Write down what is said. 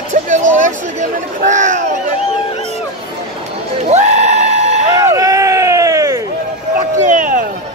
Took a little extra to get him in the crowd. Woo! Fuck yeah!